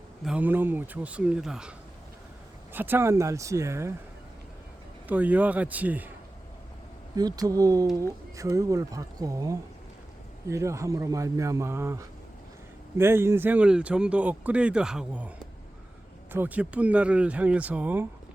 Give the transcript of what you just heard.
너무너무 좋습니다. 화창한 날씨에 또 이와 같이 유튜브 교육을 받고 이러함으로 말미암아 내 인생을 좀 더 업그레이드하고 더 기쁜 날을 향해서.